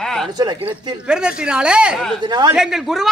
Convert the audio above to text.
தனுசு லக்னத்தில் பிறந்ததினாலே எங்கள் குரு.